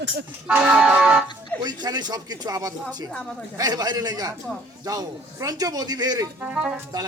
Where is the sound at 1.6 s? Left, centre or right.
Right.